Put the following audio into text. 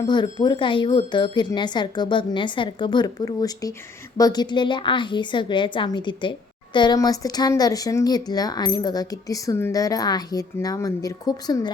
भरपूर काही होतं फिरण्यासारखं, बघण्यासारखं, भरपूर गोष्टी बघितलेल्या आहे सगळ्याच आम्ही तिथे. तर मस्त छान दर्शन घेतलं आणि बघा किती सुंदर आहेत ना मंदिर, खूप सुंदर.